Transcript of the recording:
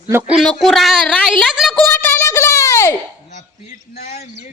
नको नको, राहिलाच नको वाटायला लागलंय. तुला पीठ नाही, मीठ.